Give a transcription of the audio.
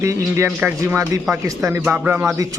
Indian কাগজি মাদি, পাকিস্তানি বাবরা মাদি।